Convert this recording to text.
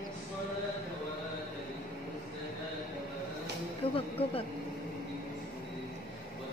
Go back, go back.